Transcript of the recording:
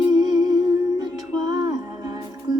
In the twilight.